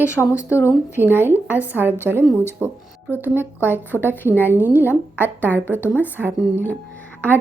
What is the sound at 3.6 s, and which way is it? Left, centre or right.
Speech, left.